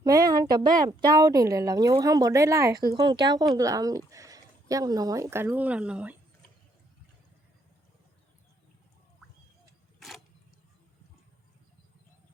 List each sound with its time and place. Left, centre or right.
0.0 s speech: centre